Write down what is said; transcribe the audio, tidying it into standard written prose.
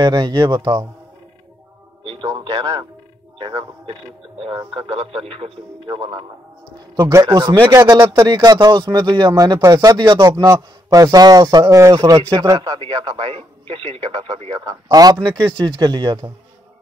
रहे हैं, ये बताओ। यही तो हम कह रहे हैं कि अगर किसी का गलत तरीके से वीडियो बनाना। तो उसमें क्या गलत तरीका था? उसमें तो ये मैंने पैसा दिया तो अपना पैसा सुरक्षित रख। पैसा दिया था भाई, किस चीज का पैसा दिया था? आपने किस चीज का लिया था?